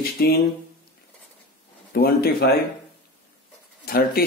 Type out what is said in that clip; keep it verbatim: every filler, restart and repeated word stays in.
Sixteen, twenty five, thirty.